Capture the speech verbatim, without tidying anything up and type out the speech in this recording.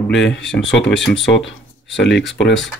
Рублей семьсот-восемьсот с Алиэкспресс.